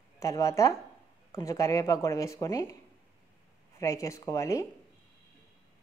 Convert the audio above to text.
తర్వాత కొంచెం కరివేపాకు కూడా వేసుకొని ఫ్రై చేసుకోవాలి.